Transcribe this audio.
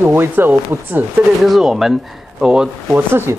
无为则无不治，这个就是我自己。